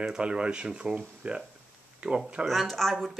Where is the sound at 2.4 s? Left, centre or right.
Centre.